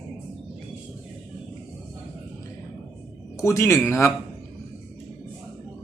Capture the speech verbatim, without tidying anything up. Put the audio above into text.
คู่ที่หนึ่งนะครับ